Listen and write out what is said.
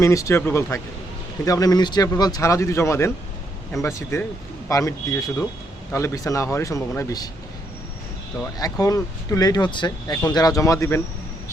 Ministry approval থাকে, কিন্তু আপনি মিনিস্ট্রি অ্যাপ্রুভাল ছাড়া যদি জমা দেন এম্বাসিতে পারমিট দিয়ে শুধু, তাহলে ভিসা না হওয়ারই সম্ভাবনা বেশি। তো এখন একটু লেট হচ্ছে, এখন যারা জমা দিবেন।